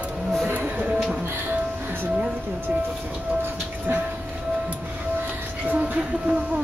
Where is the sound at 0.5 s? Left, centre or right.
Right.